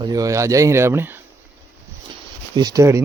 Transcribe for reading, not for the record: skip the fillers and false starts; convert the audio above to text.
જો આ જઈ રહ્યા આપણે પિસ્ટાડી.